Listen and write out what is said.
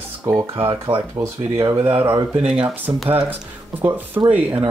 Scorecard Collectibles video without opening up some packs. We've got three in a